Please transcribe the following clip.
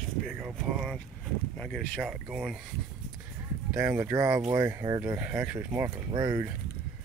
Big old pond. I get a shot going down the driveway, or actually it's more like a road.